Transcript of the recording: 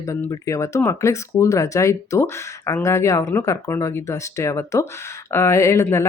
ಬಂದ್ಬಿಟ್ವಿ ಅವತ್ತು. ಮಕ್ಳಿಗೆ ಸ್ಕೂಲ್ ರಜಾ ಇತ್ತು, ಹಂಗಾಗಿ ಅವ್ರನ್ನೂ ಕರ್ಕೊಂಡೋಗಿದ್ದು ಅಷ್ಟೇ ಅವತ್ತು. ಹೇಳಿದ್ನಲ್ಲ.